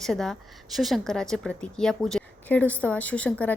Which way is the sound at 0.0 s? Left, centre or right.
Centre.